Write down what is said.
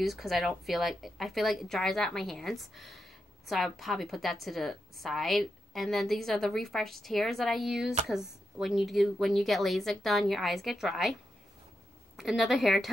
Because I feel like it dries out my hands. So I'll probably put that to the side. And then these are the Refresh Tears that I use because when you get LASIK done, your eyes get dry. Another hair